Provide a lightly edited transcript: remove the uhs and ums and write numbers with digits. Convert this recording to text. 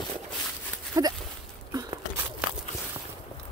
가자.